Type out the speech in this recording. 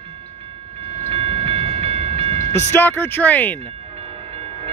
The Stalker Train!